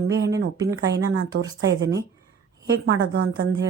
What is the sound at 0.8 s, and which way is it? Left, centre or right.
A woman's voice, right.